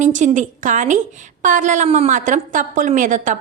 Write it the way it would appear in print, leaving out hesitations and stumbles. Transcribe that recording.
కానీ పార్లలమ్మ మాత్రం తప్పుల మీద.